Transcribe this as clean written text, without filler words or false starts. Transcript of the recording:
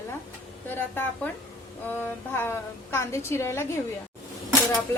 तर आता आपण कांदे चिरायला घेऊया. तर आपला.